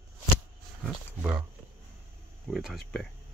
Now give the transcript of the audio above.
응? 뭐야? 왜 다시 빼?